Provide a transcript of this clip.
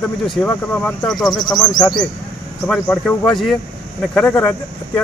તમે જો સેવા કરવા માગતા હો તો અમે તમારી સાથે તમારી પડખે ઊભા છીએ. અને ખરેખર અત્યારે.